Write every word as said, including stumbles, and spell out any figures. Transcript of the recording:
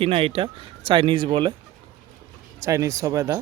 না, এটা চাইনিজ বলে, চাইনিজ সবেদা।